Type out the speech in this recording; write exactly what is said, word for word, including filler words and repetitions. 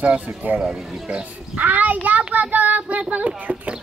Ça, c'est quoi là, avec des pinces? Ah,